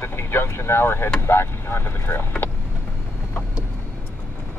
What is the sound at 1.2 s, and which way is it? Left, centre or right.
Speech, left.